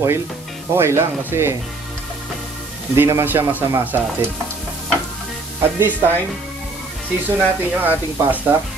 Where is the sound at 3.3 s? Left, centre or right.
Right.